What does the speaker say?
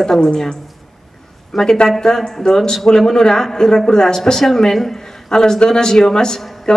Catalunya. Amb aquest acte, doncs, volem honorar i recordar especialment a les dones i homes que